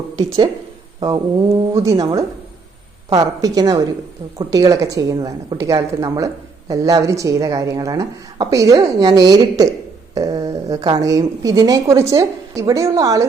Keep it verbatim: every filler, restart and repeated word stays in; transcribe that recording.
പൊട്ടിച്ച് ഊതി നമ്മൾ പറപ്പിക്കുന്ന ഒരു കുട്ടികളൊക്കെ ചെയ്യുന്നതാണ്. കുട്ടിക്കാലത്ത് നമ്മൾ എല്ലാവരും ചെയ്ത കാര്യങ്ങളാണ്. അപ്പോൾ ഇത് ഞാൻ നേരിട്ട് കാണുകയും ഇതിനെക്കുറിച്ച് ഇവിടെയുള്ള ആളുകൾ.